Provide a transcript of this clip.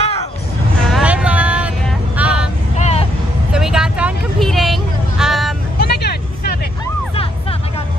Hey vlog. So we got done competing. Oh my god, stop it. Stop, stop, my god.